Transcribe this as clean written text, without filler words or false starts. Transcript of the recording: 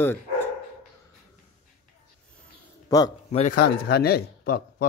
पक, मैले खा भने चाहिँ खाने है। पक पक।